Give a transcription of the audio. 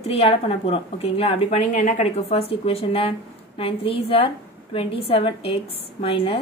3ஆல் பண்ண போகிறோம். ஓகேங்களா? அப்படி பண்ணிங்கன்னா என்ன கிடைக்கும்? ஃபர்ஸ்ட் ஈக்குவேஷனில் 9 3 are 27x minus.